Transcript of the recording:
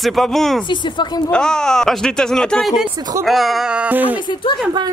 C'est pas bon. Si, c'est fucking bon. Ah, je déteste la noix de coco. Attends, Eden, c'est trop bon. Ah, mais c'est toi qui aimes pas.